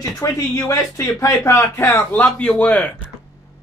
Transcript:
You 20 US to your PayPal account. Love your work.